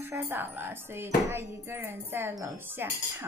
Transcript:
摔倒了，所以他一个人在楼下躺。